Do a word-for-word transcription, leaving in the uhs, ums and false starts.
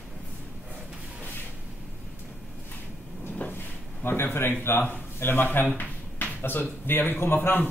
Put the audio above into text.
Man kan förenkla, eller man kan, alltså det jag vill komma fram